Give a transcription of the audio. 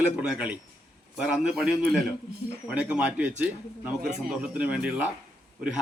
തുടങ്ങിയ കളി. വേറെ അന്ന് പണിയൊന്നുമില്ലല്ലോ. പണിയൊക്കെ മാറ്റി വെച്ച് നമുക്കൊരു സന്തോഷത്തിന് വേണ്ടിയുള്ള ഒരു.